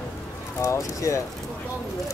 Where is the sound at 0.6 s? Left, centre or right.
Left.